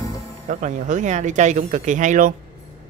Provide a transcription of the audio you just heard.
Rất là nhiều thứ nha, DJ cũng cực kỳ hay luôn.